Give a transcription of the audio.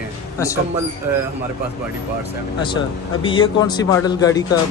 अच्छा। मुकम्मल हमारे पास बॉडी पार्ट्स हैं। अच्छा, अभी ये कौन सी मॉडल गाड़ी का?